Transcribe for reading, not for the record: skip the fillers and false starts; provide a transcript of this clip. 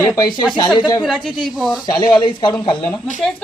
हे पैसे अशी सरकत फिरायची ती पोर. शालेवालेच काढून खाल्लं ना. मग तेच.